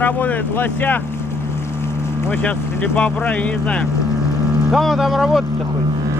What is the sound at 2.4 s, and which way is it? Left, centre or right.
Speech, left.